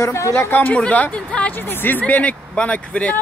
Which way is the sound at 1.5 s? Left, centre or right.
Left.